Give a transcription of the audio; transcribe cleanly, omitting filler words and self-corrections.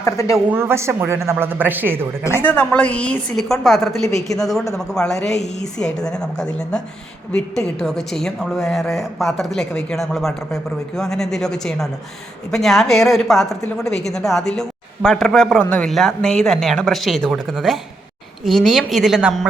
പാത്രത്തിന്റെ ഉൾവശം മുഴുവനും നമ്മളൊന്ന് ബ്രഷ് ചെയ്ത് കൊടുക്കണം. ഇത് നമ്മൾ ഈ സിലിക്കോൺ പാത്രത്തിൽ വെക്കുന്നത് കൊണ്ട് നമുക്ക് വളരെ ഈസി ആയിട്ട് തന്നെ നമുക്കതിൽ നിന്ന് വിട്ട് കിട്ടുകയൊക്കെ ചെയ്യും. നമ്മൾ വേറെ പാത്രത്തിലൊക്കെ വെക്കുകയാണെങ്കിൽ നമ്മൾ ബട്ടർ പേപ്പർ വെക്കുകയോ അങ്ങനെ എന്തെങ്കിലുമൊക്കെ ചെയ്യണമല്ലോ. ഇപ്പം ഞാൻ വേറെ ഒരു പാത്രത്തിലും കൂടി വെക്കുന്നുണ്ട്, അതിലും ബട്ടർ പേപ്പർ ഒന്നുമില്ല, നെയ്യ് തന്നെയാണ് ബ്രഷ് ചെയ്ത് കൊടുക്കുന്നത്. ഇനിയും ഇതിൽ നമ്മൾ